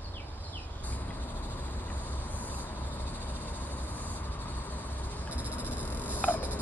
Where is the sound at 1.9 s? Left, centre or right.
Left.